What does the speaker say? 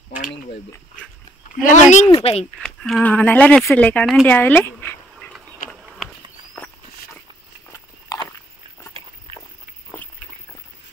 Morning vibe. Morning vibe. ആ, നല്ല രസമല്ലേ കാണാൻ രാവിലെ?